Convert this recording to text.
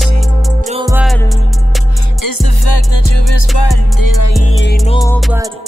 Don't lie to me. It's the fact that you've been spotting me. They like he ain't nobody.